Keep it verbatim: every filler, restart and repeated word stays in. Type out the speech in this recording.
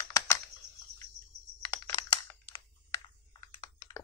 (no speech)